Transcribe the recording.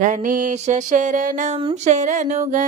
గణేశ శరణం శరణు.